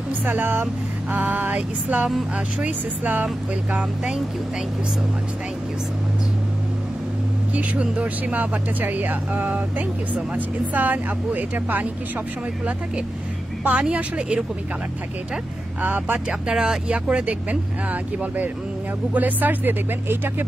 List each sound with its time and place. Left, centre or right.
0.2 s speech: right
3.7 s speech: centre
7.5 s speech: right
13.7 s speech: right
15.8 s speech: right
16.3 s speech: centre
18.2 s speech: right